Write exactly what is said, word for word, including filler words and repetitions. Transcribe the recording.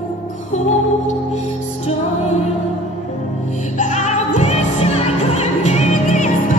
Cold stone. I wish I could make this.